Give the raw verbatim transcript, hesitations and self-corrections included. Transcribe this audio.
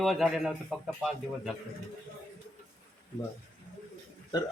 दिवस झाले नव्हते, फक्त पाच दिवस झाले. बरं. तर.